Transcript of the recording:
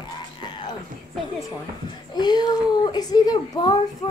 Say this one. Ew, it's either barf or.